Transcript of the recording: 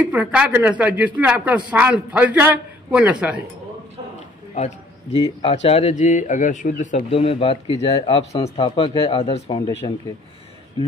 प्रकार का नशा जिसमें आपका शान फंस जाए वो नशा है। जी आचार्य जी, अगर शुद्ध शब्दों में बात की जाए, आप संस्थापक है आदर्श फाउंडेशन के।